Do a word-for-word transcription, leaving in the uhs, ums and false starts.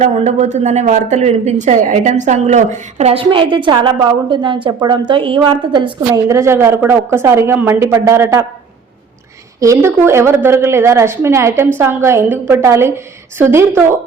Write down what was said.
ఉండబోతుందనే వార్తలు వినిపించాయి. ఐటమ్ సాంగ్లో రష్మి అయితే చాలా బాగుంటుందని చెప్పడంతో ఈ వార్త తెలుసుకున్న ఇంద్రజ గారు కూడా ఒక్కసారిగా మండిపడ్డారట. ఎందుకు ఎవరు దొరకలేదా? రష్మిని ఐటమ్ సాంగ్గా ఎందుకు పెట్టాలి? సుధీర్తో.